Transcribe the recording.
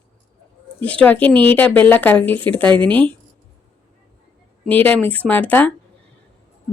ಇಷ್ಟು ಹಾಕಿ ನೀಟಾಗಿ ಬೆಲ್ಲ ಕರಗಲಿಕ್ಕೆ ಇಡ್ತಾಯಿದ್ದೀನಿ. ನೀಟಾಗಿ ಮಿಕ್ಸ್ ಮಾಡ್ತಾ.